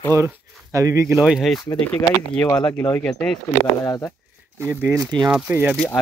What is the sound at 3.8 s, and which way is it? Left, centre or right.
Speech, left.